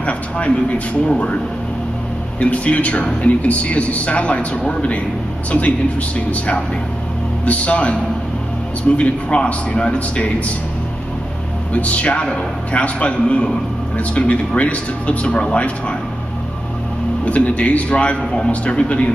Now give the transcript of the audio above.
Have time moving forward in the future, and you can see as these satellites are orbiting, something interesting is happening. The sun is moving across the United States with shadow cast by the moon, and it's going to be the greatest eclipse of our lifetime. Within a day's drive of almost everybody in